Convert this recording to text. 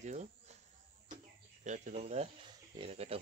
দেখতে পাচ্ছ তোমরা, এরকম একটা।